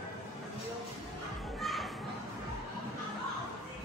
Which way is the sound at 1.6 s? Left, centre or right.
Centre.